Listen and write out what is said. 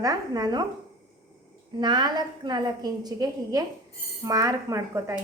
ನಾನು 4 4 ಇಂಚಿಗೆ ಹೀಗೆ ಮಾರ್ಕ್ ಮಾಡ್ಕೋತಾ.